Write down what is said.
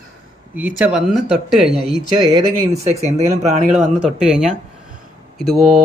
ഈച്ച വന്ന് തൊട്ട് കഴിഞ്ഞാൽ, ഈച്ച ഏതെങ്കിലും ഇൻസെക്ട്സ്, എന്തെങ്കിലും പ്രാണികൾ വന്ന് തൊട്ട് കഴിഞ്ഞാൽ ഇതുപോലെ.